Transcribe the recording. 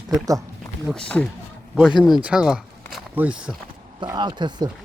됐다. 역시 멋있는 차가 멋있어. 딱 됐어.